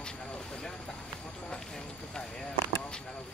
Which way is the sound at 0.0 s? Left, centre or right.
Left.